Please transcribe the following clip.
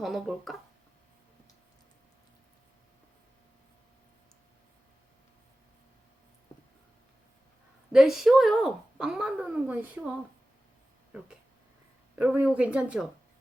더 넣어볼까? 네, 쉬워요. 빵 만드는 건 쉬워. 이렇게. 여러분 이거 괜찮죠?